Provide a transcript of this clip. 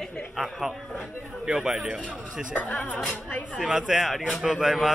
啊，好，660，谢谢。すいません、ありがとうございます。